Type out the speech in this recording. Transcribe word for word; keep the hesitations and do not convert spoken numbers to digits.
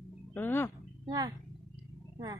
Nga. Nga. Nga.